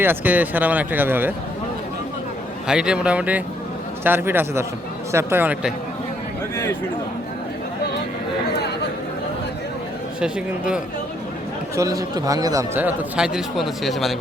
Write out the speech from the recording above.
আজকে সেরা মানে একটা গাভি হবে। হাইটে মোটামুটি 4 ফিট আছে দর্শক, চ্যাপটাই অনেকটাই। শেষে কিন্তু 40 একটু ভাঙে দাম চাই, অর্থাৎ 37 পর্যন্ত চেয়েছে মানিক।